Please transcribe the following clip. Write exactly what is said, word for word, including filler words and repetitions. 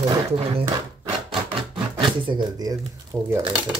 तो मैंने इसी से कर दिया, हो गया वैसे।